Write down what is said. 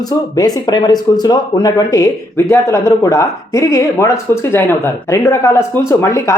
Basic primary స్కూల్స్లో ఉన్నటువంటి విద్యార్థులందరూ కూడా తిరిగి మోడల్ స్కూల్స్కి జాయిన్ అవుతారు. రెండు రకాల స్కూల్స్ మళ్ళీ.